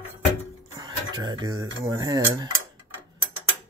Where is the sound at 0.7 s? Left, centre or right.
Centre.